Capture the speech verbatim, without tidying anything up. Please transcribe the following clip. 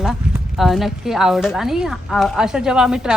अ, नक्की आवडेल. आणि अ, असं जेव्हा आम्ही ट्रॅव्हल.